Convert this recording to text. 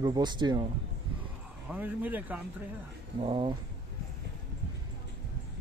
Blbosti, no. Ono, že mi jde country. No.